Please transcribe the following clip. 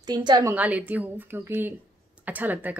3-4 मंगा लेती हूँ क्योंकि अच्छा लगता है।